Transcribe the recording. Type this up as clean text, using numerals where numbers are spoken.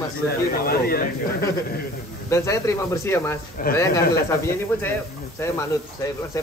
Mas Lucky, monggo. Dan saya terima bersih ya, Mas. Saya nggak ngeliat sapinya ini pun saya manut. Saya bilang saya.